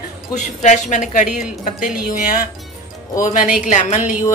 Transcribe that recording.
कुछ फ्रेश मैंने कड़ी पत्ते लिए हुए हैं और मैंने एक लेमन ली हुई।